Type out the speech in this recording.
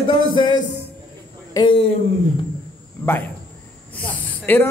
Entonces, vaya. Era.